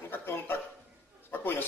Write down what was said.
Ну, как-то он так спокойно.